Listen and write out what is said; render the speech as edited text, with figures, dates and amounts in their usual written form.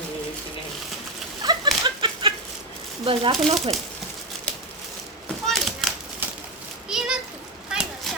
બસ, આખું ન ખોલ. ખોલી નાખ. એ નથી ફાઇનલ.